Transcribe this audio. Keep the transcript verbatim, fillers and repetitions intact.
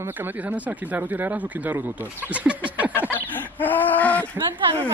በመቀመጥ የተነሳ ኪንታሮቴ ላይ ራሱ ኪንታሮት ወጥቷል። መንታ ነው።